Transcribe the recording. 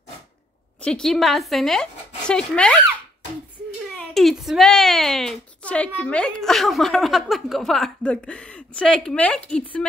Çekeyim ben seni. Çekmek. İtmek. İtmek. Çekmek. Parmaklarını kopardık. Çekmek, itmek.